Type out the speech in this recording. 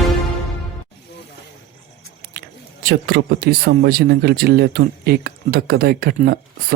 छत्रपती संभाजीनगर जिल्ह्यातून एक धक्कादायक घटना.